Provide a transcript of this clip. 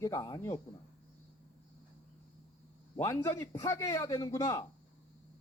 아니었구나. 완전히 파괴해야 되는구나.